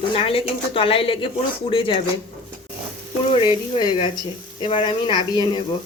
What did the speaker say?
নাহলে কিন্তু তলায় লেগে পুরো পুড়ে যাবে। পুরো রেডি হয়ে গেছে, এবার আমি নাবিয়ে নেব।